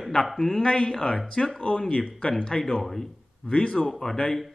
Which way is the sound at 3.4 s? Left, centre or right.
Left.